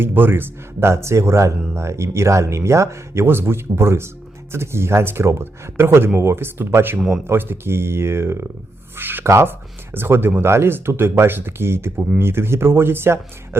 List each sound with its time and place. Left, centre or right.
0.0 s speech: right
3.2 s speech: right
9.2 s speech: right